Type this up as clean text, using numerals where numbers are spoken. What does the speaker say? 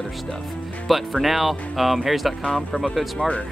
Other stuff. But for now, harrys.com, promo code SMARTER.